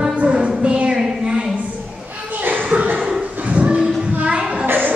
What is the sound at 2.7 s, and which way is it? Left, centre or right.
Cough, right.